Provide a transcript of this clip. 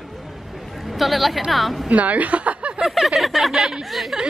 Don't look like it now? No. Yeah, you do.